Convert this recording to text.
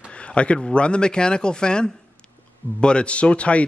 I could run the mechanical fan, but it's so tight.